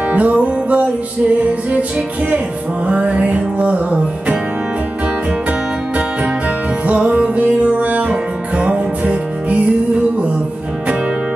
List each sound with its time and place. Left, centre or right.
0.1 s music: right
2.9 s music: right
6.9 s music: right